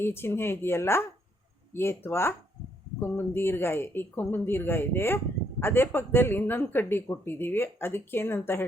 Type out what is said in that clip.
ಈ ಚಿಹ್ನೆ ಇದೆಯಲ್ಲ, ಏತ್ವ ಕೊಂಬನ್ ದೀರ್ಘ, ಈ ಕೊಂಬನ್ ದೀರ್ಘ ಇದೆ. ಅದೇ ಪಕ್ಕದಲ್ಲಿ ಇನ್ನೊಂದು ಕಡ್ಡಿ ಕೊಟ್ಟಿದ್ದೀವಿ, ಅದಕ್ಕೇನಂತ.